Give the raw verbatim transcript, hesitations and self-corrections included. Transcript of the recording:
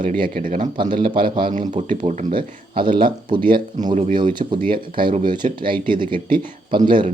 റെഡിയാക്കി എടുക്കണം. പന്തലിന്റെ പല ഭാഗങ്ങളും പൊട്ടിപ്പോയിട്ടുണ്ട്. അതെല്ലാം പുതിയ നൂലുപയോഗിച്ച്, പുതിയ കയറുപയോഗിച്ച് ടൈറ്റ് ചെയ്ത് കെട്ടി പന്തൽ.